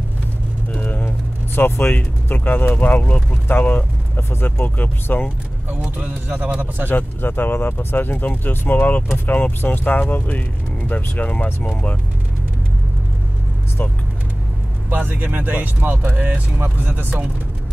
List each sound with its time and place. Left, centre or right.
0.7 s a sound: left
2.3 s speech: left
5.9 s speech: right
6.9 s speech: left
14.9 s speech: right
16.5 s speech: right